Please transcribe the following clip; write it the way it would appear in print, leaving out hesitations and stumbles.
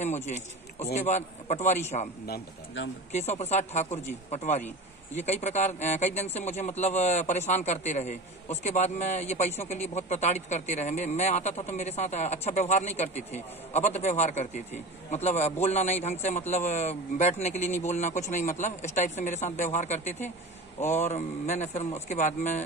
मुझे उसके बाद पटवारी साहब, नाम बता, केशव प्रसाद ठाकुर जी पटवारी, ये कई दिन से मुझे मतलब परेशान करते रहे। उसके बाद में ये पैसों के लिए बहुत प्रताड़ित करते रहे। मैं आता था तो मेरे साथ अच्छा व्यवहार नहीं करते थे, अभद्र व्यवहार करते थे, मतलब बोलना नहीं ढंग से, मतलब बैठने के लिए नहीं बोलना, कुछ नहीं, मतलब इस टाइप से मेरे साथ व्यवहार करते थे। और मैंने फिर उसके बाद में।